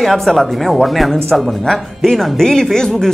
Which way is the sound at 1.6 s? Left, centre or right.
Centre.